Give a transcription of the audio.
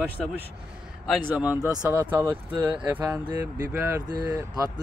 Başlamış. Aynı zamanda salatalıktı, efendim biberdi, patlıcan.